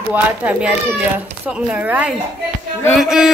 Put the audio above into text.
Water, me I tell you, something not right.